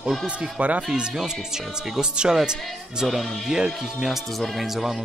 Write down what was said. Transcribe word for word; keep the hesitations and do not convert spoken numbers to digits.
Olkuskich parafii i Związku Strzeleckiego Strzelec wzorem wielkich miast zorganizowano.